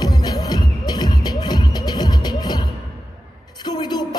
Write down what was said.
Scooby-Doo.